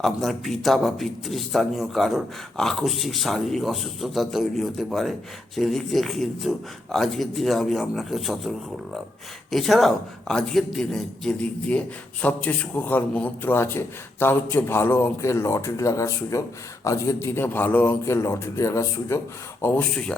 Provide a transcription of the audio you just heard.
আপনার পিতা বা পিতৃস্থানীয় কারোর আকস্মিক শারীরিক অসুস্থতা তৈরি হতে পারে, সেদিক দিয়ে কিন্তু আজকের দিনে আমি আপনাকে সতর্ক করলাম। এছাড়াও আজকের দিনে যে দিক দিয়ে সবচেয়ে সুখকর মুহূর্ত আছে তা হচ্ছে ভালো অঙ্কের লটারি লাগার সুযোগ। আজকের দিনে ভালো অঙ্কের লটারি লাগার সুযোগ অবশ্যই।